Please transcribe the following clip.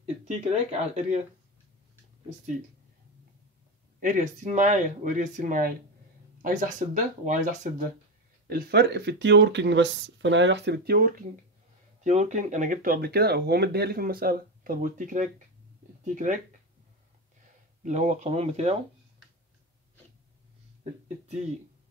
ال T crack على ال area steel. Area steel معايا و area steel معايا، عايز احسب ده وعايز احسب ده، الفرق في ال T working بس، فأنا عايز احسب ال T working. T working أنا جبته قبل كده أو هو مديها لي في المسألة. طب وال T crack؟ ال T crack اللي هو القانون بتاعه ال T.